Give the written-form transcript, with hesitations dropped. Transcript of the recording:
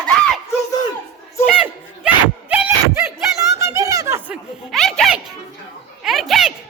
Gel, gel, gel erkek, gel ağa kameradasın. Erkek, erkek.